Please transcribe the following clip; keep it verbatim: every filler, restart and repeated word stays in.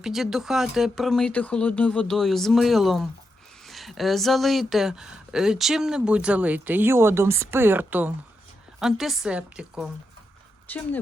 Підіть до хати, промийте холодною водою, з милом, е, залийте, е, чим-небудь залийте, йодом, спиртом, антисептиком, чим-небудь.